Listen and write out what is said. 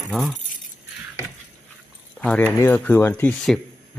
เนาะ ภาคเรียนนี้ก็คือวันที่ 10